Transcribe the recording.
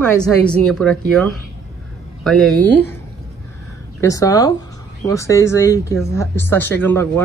Mais raizinha por aqui, ó. Olha aí. Pessoal, vocês aí que está chegando agora.